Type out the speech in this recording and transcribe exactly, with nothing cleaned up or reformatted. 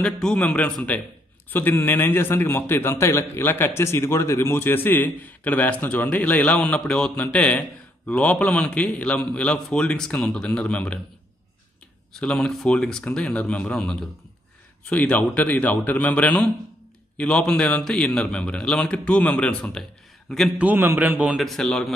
అంటే two membranes ఉంటాయి. So దీన్ని నేను ఏం చేస్తాను, మొత్తం ఇదంతా ఇలా ఇలా కట్ చేసి ఇది కూడా రిమూవ్ చేసి ఇక్కడ వేస్తున్నాను చూడండి. ఇలా ఇలా ఉన్నప్పుడు ఏమవుతుందంటే లోపల మనకి ఇలా ఇలా ఫోల్డింగ్స్ కింద ఉంటుంది inner membrane. So ఇలా మనకి ఫోల్డింగ్స్ కింద ఇన్నర్ మెంబ్రెయిన్ ఉండడం జరుగుతుంది. సో ఇది అవుటర్ ఇది అవుటర్ మెంబ్రేను, ఈ లోపల ఏంటంటే ఇన్నర్ మెంబ్రేన్. ఇలా మనకి టూ మెంబ్రేన్స్ ఉంటాయి. అందుకని two membrane bounded cell.